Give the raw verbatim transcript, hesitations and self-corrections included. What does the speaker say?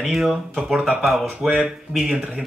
Soporta pagos web, vídeo en trescientos.